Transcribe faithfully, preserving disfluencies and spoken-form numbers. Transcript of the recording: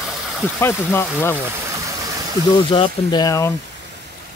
This pipe is not level. It goes up and down.